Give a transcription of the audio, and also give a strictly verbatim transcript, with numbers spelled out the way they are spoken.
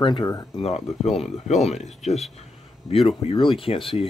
Printer, not the filament. The filament is just beautiful. You really can't see.